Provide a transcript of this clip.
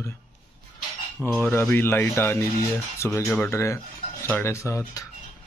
और अभी लाइट आ नहीं रही है, सुबह के बढ़ रहे हैं 7:30।